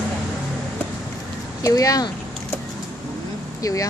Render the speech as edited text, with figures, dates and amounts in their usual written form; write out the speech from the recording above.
หิวยัง หิวยัง